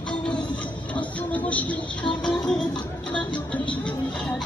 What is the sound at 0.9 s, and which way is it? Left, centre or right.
Music, left.